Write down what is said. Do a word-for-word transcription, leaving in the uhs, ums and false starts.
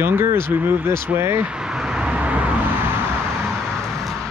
Younger as we move this way.